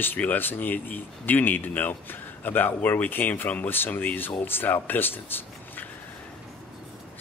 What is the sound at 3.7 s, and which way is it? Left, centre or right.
Speech, left.